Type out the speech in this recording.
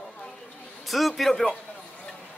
2ピロピロ。